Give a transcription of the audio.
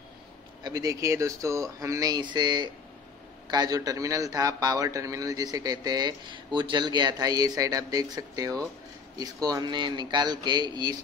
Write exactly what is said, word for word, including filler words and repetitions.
अभी देखिए दोस्तों, हमने इसे का जो टर्मिनल था, पावर टर्मिनल जिसे कहते हैं, वो जल गया था। ये साइड आप देख सकते हो। इसको हमने निकाल के इस।